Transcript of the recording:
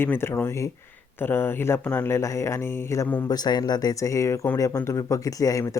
मित्रांनो ही, तर हिला पण आणलेलं आहे आणि हिला मुंबई सायनला द्यायचं. हे कोंबडी आपण तुम्ही बघितली आहे मित्र.